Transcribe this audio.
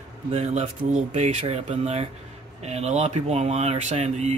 Then it left a little base right up in there. And a lot of people online are saying that you